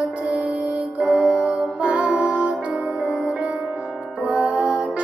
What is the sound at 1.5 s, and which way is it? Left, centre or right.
Music, right.